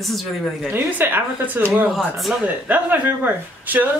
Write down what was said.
This is really, really good. You say Africa to the world. Hot. I love it. That's my favorite part. Sure.